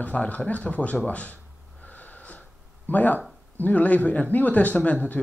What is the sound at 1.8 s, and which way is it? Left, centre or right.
Wheeze, left.